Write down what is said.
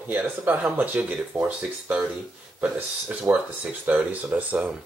Yeah, that's about how much you'll get it for, $6.30. But it's worth the $6.30. So that's